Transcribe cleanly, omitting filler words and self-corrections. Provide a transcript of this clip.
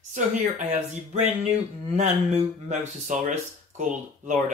So here I have the brand new Nanmu Mosasaurus called Lord